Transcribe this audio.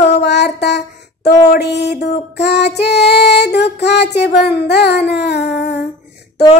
वार्ता, तोडी दुःखाचे दुःखाचे बंधन.